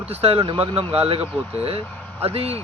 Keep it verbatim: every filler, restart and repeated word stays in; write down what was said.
పూర్తి స్థాయిలో నిమగ్నం కాలేకపోతే అది.